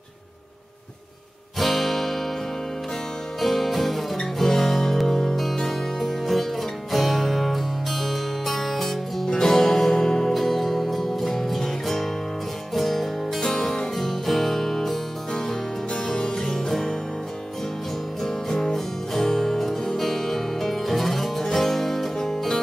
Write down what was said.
(no speech)